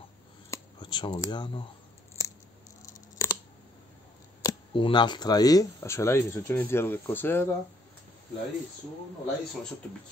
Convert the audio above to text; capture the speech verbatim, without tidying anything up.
Facciamo piano. Un'altra E, cioè la E mi sono già dimenticato che cos'era. La E sono, la E sono sotto bicchieri.